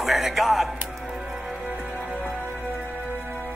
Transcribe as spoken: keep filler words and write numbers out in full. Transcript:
Swear to God.